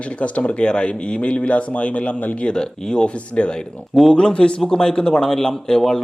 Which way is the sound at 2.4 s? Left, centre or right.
Centre.